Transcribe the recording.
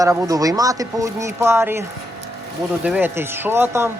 Зараз буду виймати по одній парі, буду дивитись, що там.